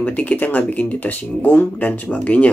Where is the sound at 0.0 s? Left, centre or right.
Left.